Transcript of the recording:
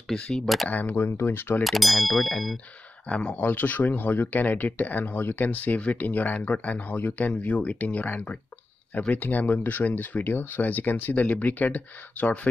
PC, but I am going to install it in Android, and I'm also showing how you can edit and how you can save it in your Android and how you can view it in your Android. Everything I'm going to show in this video. So as you can see, the LibreCAD software